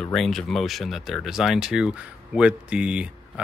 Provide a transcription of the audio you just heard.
The range of motion that they're designed to with the